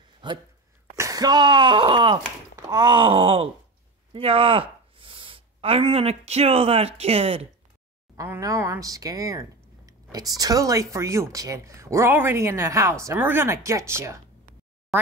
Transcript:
What? Oh! Oh! Yeah! I'm gonna kill that kid! Oh no, I'm scared. It's too late for you, kid. We're already in the house and we're gonna get you.